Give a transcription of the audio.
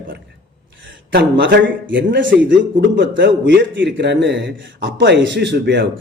பாருங்க, தன் மகள் என்ன செய்து குடும்பத்தை உயர்த்தி இருக்கிறான்னு அப்பா எஸ்.வி. சுப்பையாவுக்கு.